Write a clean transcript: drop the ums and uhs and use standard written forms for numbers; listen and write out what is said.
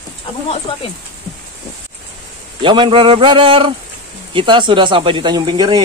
Abang mau suapin? Yo men brother brother, kita sudah sampai di Tanjung Pinggir nih.